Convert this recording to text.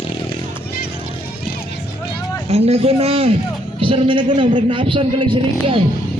Ang naguna, kisar may naguna, murag naabsan ka lang si Rica.